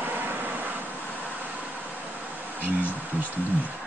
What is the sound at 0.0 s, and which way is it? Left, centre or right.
Vehicle, right.